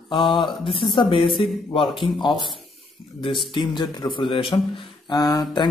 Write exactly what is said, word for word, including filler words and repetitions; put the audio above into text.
Uh, this is the basic working of this steam jet refrigeration. Uh, thank.